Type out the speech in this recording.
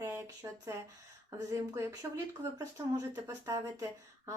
Якщо це взимку. Якщо влітку, ви просто можете поставити.